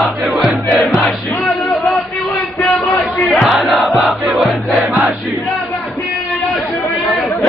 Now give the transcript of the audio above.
باقي وانت ماشي. أنا باقي وانت ماشي. أنا باقي وانت ماشي. يا بعثي يا شرير.